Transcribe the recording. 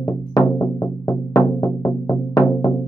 (no speech)